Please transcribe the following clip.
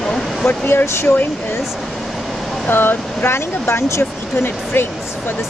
What we are showing is running a bunch of Ethernet frames for the